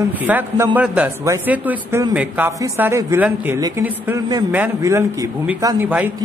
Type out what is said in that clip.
Fact number 10, वैसे तो इस फिल्म में काफी सारे विलन थे, लेकिन इस फिल्म में मेन विलन की भूमिका निभाई थी।